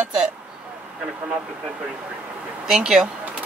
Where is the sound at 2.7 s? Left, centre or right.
Centre.